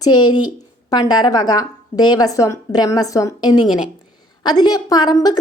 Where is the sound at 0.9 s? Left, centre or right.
Centre.